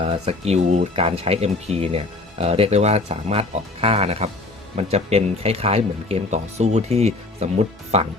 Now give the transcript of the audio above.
Skill การใช้ MP เนี่ยเรียกได้ว่าสามารถออกท่านะครับ มันจะเป็นคล้ายๆ เหมือนเกมต่อสู้ที่สมมุติฝั่ง